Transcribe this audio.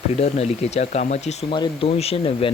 Feeder नलिकेच्या कामाची सुमारे 299.